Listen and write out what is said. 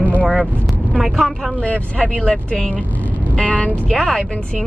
More of my compound lifts, heavy lifting, and yeah, I've been seeing